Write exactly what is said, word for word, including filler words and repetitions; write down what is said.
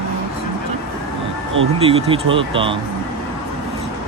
어, 어, 근데 이거 되게 좋아졌다.